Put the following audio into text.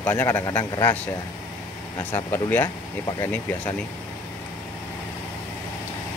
Bukanya kadang-kadang keras ya. Nah, saya buka dulu ya. Ini pakai ini biasa nih.